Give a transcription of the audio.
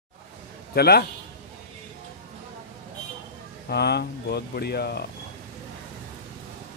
चला, हाँ बहुत बढ़िया।